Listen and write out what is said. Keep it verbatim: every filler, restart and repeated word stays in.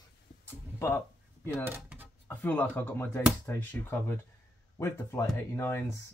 But, you know, I feel like I've got my day-to-day shoe covered with the Flight eighty-nines.